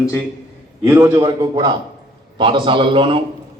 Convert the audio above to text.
నుంచి ఈ రోజు వరకు కూడా పాఠశాలల్లోనూ.